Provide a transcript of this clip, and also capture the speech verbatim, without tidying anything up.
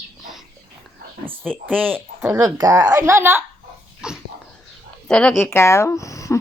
Ti, ti, tulog ka. Ay, no, no. Tulog ikaw.